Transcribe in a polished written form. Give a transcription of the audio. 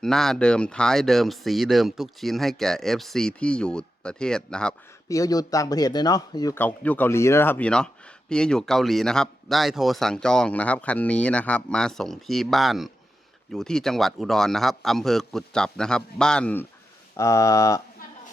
หน้าเดิมท้ายเดิมสีเดิมทุกชิ้นให้แก่ FC ที่อยู่ประเทศนะครับ พี่ก็อยู่ต่างประเทศด้วยเนาะอยู่เกาหลีด้วยนะครับพี่เนาะพี่ก็อยู่เกาหลีนะครับ ได้โทรสั่งจองนะครับคันนี้นะครับมาส่งที่บ้าน อยู่ที่จังหวัดอุดรนะครับอำเภอกุดจับนะครับ บ้าน